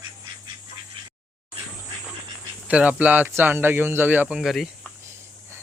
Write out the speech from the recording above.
तर आपला आजचा अंडा घेऊन जाऊया आपण घरी.